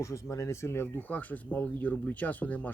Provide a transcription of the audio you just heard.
Щось в мене не сильно я в духах, щось мало відео роблю, часу нема.